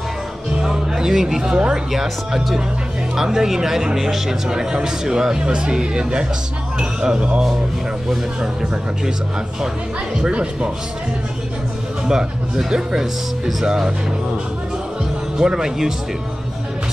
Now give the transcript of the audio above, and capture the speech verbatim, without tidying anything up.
You mean before? Yes, I do. I'm the United Nations when it comes to a pussy index of all you know women from different countries. I fuck pretty much most. But the difference is uh, what am I used to?